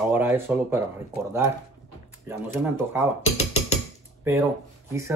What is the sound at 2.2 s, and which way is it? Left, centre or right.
Speech, centre.